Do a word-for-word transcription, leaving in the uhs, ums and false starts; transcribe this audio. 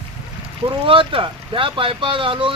पूर्वत त्या पायपा घालून.